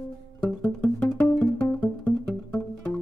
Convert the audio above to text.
(no speech)